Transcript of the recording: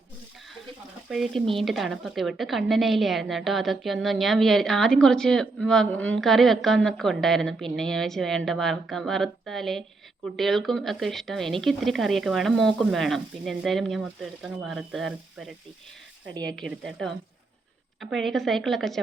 അപ്പോഴേക്കും മീനിന്റെ തണുപ്പൊക്കെ വിട്ട് കണ്ണനയിലയായിരുന്നു കേട്ടോ. അതൊക്കെ ഒന്ന് ഞാൻ ആദ്യം കുറച്ച് കറി വെക്കാമെന്നൊക്കെ ഉണ്ടായിരുന്നു. പിന്നെ ഞാൻ വിചാരിച്ചു വേണ്ട, വറുക്കാം, വറുത്താലേ കുട്ടികൾക്കും ഒക്കെ ഇഷ്ടം, എനിക്ക് ഇത്തിരി കറിയൊക്കെ വേണം, മോക്കും വേണം. പിന്നെ എന്തായാലും ഞാൻ മൊത്തം എടുത്തങ്ങ് വറുത്ത് പുരട്ടി റെഡിയാക്കി എടുത്തു കേട്ടോ. അപ്പോഴേക്കും സൈക്കിളൊക്കെ.